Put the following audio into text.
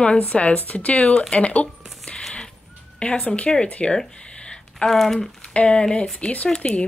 One says to do, and it has some carrots here. And it's Easter themed.